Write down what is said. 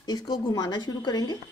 इसको घुमाना शुरू करेंगे।